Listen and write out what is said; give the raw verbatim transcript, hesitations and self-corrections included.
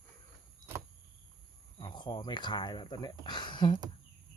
เอาคอไม่ขายแล้วตอนเนี้ย